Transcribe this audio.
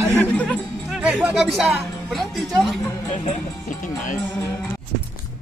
Gua nggak bisa berhenti, Cok. Nice.